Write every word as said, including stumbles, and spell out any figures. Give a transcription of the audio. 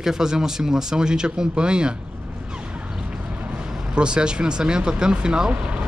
Quer fazer uma simulação, a gente acompanha o processo de financiamento até no final.